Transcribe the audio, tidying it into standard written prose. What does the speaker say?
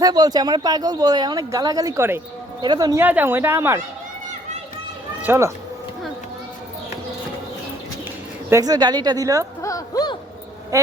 বলছে আমার পাগল বলে, অনেক গালাগালি করে। এটা তো নিয়ে যাবো, এটা আমার। চলো, দেখছো গালিটা দিল।